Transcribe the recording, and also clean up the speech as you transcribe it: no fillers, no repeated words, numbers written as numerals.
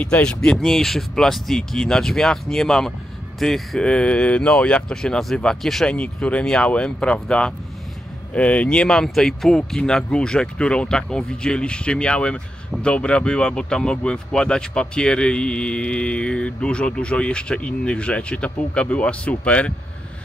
Też biedniejszy w plastiki. Na drzwiach nie mam tych, no jak to się nazywa, kieszeni, które miałem, prawda? Nie mam tej półki na górze, którą taką widzieliście, miałem, dobra była, bo tam mogłem wkładać papiery i dużo, dużo jeszcze innych rzeczy. Ta półka była super.